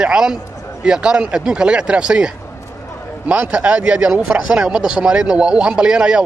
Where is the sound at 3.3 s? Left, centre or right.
Right.